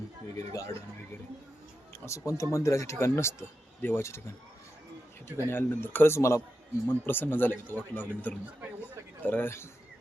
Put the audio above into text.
वगैरे, गार्डन वगैरे असं कोणत्या मंदिराच्या ठिकाणी नसतं, देवाच्या ठिकाणी. ह्या ठिकाणी आल्यानंतर खरंच मला मन प्रसन्न झालं की वाटू लागलं मित्रांनो. तर.